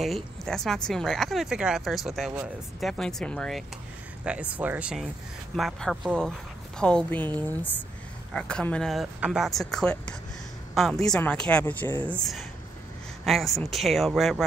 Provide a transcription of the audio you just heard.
That's my turmeric. I couldn't figure out at first what that was. Definitely turmeric that is flourishing. My purple pole beans are coming up. I'm about to clip. These are my cabbages. I got some kale, red.